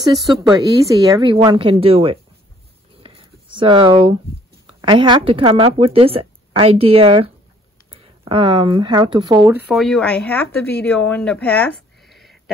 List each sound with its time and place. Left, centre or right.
0.4 s speech: centre
3.0 s a sound: centre
4.8 s a woman's voice: centre
9.7 s a woman's voice: centre